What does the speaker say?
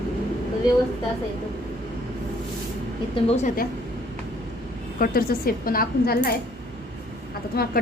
तर व्यवस्थित असं इथं इथून बघू शकता, कटरचा सेप पण आखून झालेला आहे. आता तुम्हाला.